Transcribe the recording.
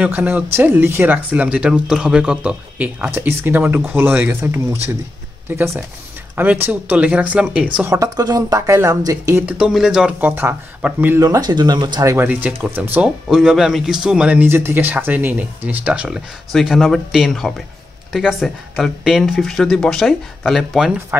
ওখানে হচ্ছে লিখে রাখছিলাম যেটার উত্তর হবে কত, এ। আচ্ছা, স্ক্রিনটা আমার একটু ঘোলা হয়ে গেছে, একটু মুছে দিই, ঠিক আছে। আমি হচ্ছে উত্তর লিখে রাখছিলাম এ। সো হঠাৎ করে যখন তাকাইলাম যে এতে তো মিলে যাওয়ার কথা, বাট মিললো না, সেজন্য আমি হচ্ছে আরেকবার রিচেক করতাম। সো ওইভাবে আমি কিছু মানে নিজে থেকে সাজাই নিই নি জিনিসটা আসলে। সো এখানে হবে 10 হবে, ঠিক আছে। তাহলে 10 50 যদি বসাই তাহলে 0.5।